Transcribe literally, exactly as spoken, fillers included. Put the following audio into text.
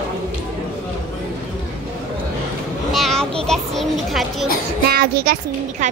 मैं आगे का सीन दिखाती हूँ, मैं आगे का सीन दिखाती।